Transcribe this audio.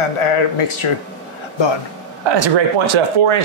And air mixture burn. That's a great point. So a 4-inch